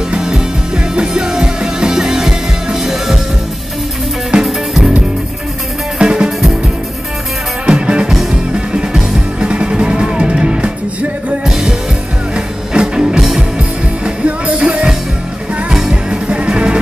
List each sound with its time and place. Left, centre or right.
0.1 s music: centre
4.4 s music: centre
5.9 s music: right
7.6 s music: right
11.4 s music: centre
12.4 s music: right
14.0 s music: right
15.7 s music: centre